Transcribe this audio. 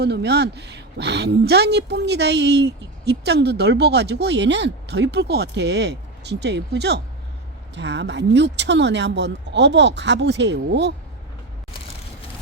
놓으면 완전 이쁩니다. 이 입장도 넓어가지고 얘는 더 이쁠 것 같아. 진짜 예쁘죠? 자, 16,000원에 한번 업어 가보세요.